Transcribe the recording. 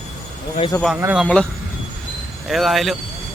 അപ്പോൾ ഗൈസ്, അപ്പോൾ അങ്ങനെ നമ്മൾ ഏതായാലും